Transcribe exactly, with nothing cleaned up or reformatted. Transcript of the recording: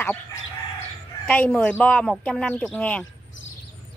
Lộc. Cây mười bo một trăm năm mươi ngàn.